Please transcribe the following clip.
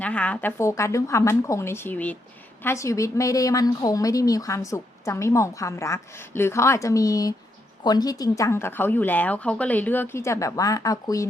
นะคะ แต่โฟกัสเรื่องความมั่นคงในชีวิต ถ้าชีวิตไม่ได้มั่นคง ไม่ได้มีความสุขจะไม่มองความรัก หรือเขาอาจจะมีคนที่จริงจังกับเขาอยู่แล้ว เขาก็เลยเลือกที่จะแบบว่าคุย